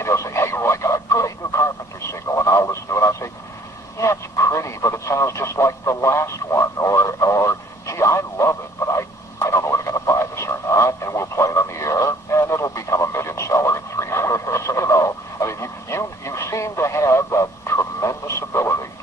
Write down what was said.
And he'll say, "Hey, Roy, I got a great new Carpenter single." And I'll listen to it and I'll say, "Yeah, it's pretty, but it sounds just like the last one." Or gee, I love it, but I don't know whether I'm going to buy this or not. And we'll play it on the air, and it'll become a million seller in 3 weeks. You know, I mean, you seem to have that tremendous ability.